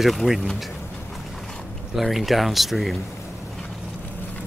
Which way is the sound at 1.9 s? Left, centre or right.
Centre.